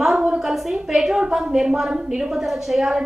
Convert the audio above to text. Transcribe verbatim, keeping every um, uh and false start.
ఎంఆర్ఓను కలిసి petrol bunk నిర్మాణం నిలుపుదల చేయాలని.